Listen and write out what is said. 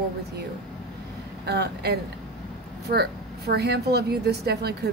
With you. And for a handful of you, this definitely could